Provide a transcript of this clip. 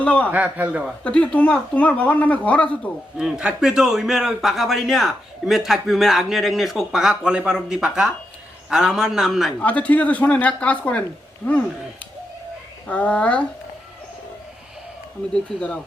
দেওয়া। হ্যাঁ, ফেল দেওয়া। তা ঠিক, তোমার তোমার বাবার নামে ঘর আছে তো? থাকবে তো, ইমের ওই পাকা বাড়ি না, ইমের থাকবে, ইমের আগ্নে টাগ্নে শোক পাকা, কলে পার অব্দি পাকা, আর আমার নাম নাই। আচ্ছা ঠিক আছে, শোনেন, এক কাজ করেন। আমি দেখছি, দাঁড়াও।